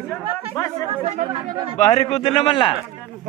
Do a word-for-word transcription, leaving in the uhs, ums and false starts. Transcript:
बाहरी कूदना मल्ला।